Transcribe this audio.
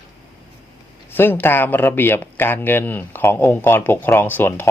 ซึ่งตามระเบียบการเงินขององค์กรปกครองส่วนท้